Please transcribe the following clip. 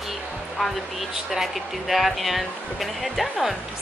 eat on the beach, that I could do that, and we're gonna head down.